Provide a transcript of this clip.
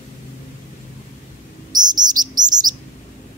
(no speech)